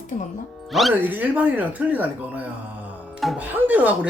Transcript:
맞나? 나는 이게 일반인이랑 틀리다니까, 은하야. 뭐 한 개를 하고.